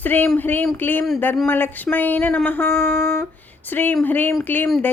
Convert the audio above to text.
శ్రీం హ్రీం క్లీం ధర్మలక్ష్మై నమః. శ్రీం హ్రీం క్లీం.